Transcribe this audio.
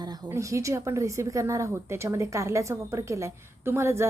आहोत. आणि ही जी आपण रेसिपी करणार आहोत त्याच्यामध्ये कारल्याचा वापर केला आहे. तुम्हाला जर